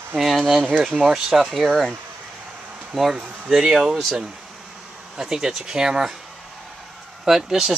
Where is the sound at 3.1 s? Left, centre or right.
Centre.